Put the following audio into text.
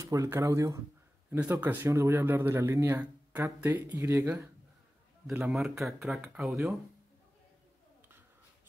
Por el Car Audio. En esta ocasión les voy a hablar de la línea KTY de la marca Crack Audio.